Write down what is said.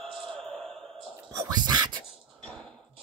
What was that?